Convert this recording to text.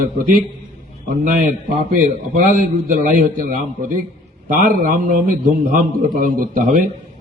প্রতীক, অন্যায়ের, পাপের, অপরাধের বিরুদ্ধে লড়াই হচ্ছেন রাম প্রতীক। তার রামনবমী ধুমধাম করে পালন করতে হবে।